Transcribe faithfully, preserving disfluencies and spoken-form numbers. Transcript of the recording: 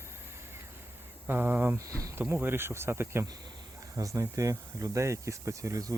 Е, Тому вирішив все-таки знайти людей, які спеціалізуються.